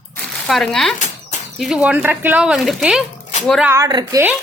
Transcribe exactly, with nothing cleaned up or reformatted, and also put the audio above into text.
பாருங்க, இது ஒன்றரை கிலோ வந்துட்டு ஒரு ஆர்டருக்கு.